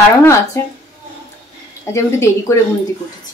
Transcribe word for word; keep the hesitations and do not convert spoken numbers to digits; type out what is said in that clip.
কারণও আছে, আজ আমি একটু দেরি করে ঘুম থেকে উঠেছি।